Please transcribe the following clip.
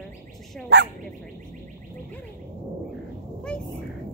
To show her the difference. Go get it. Place.